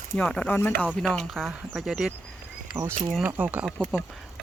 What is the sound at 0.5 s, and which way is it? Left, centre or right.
Speech, left.